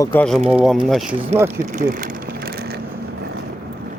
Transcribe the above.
Покажемо вам наші знахідки.